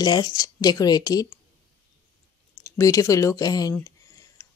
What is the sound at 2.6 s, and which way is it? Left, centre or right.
Speech, centre.